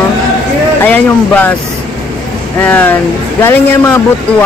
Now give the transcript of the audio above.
Ayan yung bus. Ayan. Galing yan mga Butuan.